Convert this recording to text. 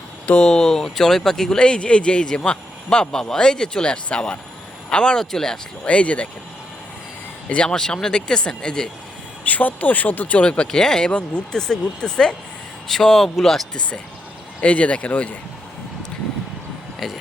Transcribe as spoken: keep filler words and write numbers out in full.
তো চড়ুই পাখিগুলো এই যে এই যে এই যে মা বা বাবা, এই যে চলে আসছে, আবার আবারও চলে আসলো। এই যে দেখেন, এই যে আমার সামনে দেখতেছেন, এই যে শত শত চড়ুই পাখি, হ্যাঁ, এবং ঘুরতেছে ঘুরতেছে সবগুলো আসতেছে। এই যে দেখেন, ওই যে এই যে।